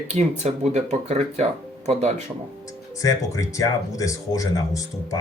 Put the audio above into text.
Яким це буде покриття в подальшому? Це покриття буде схоже на густу.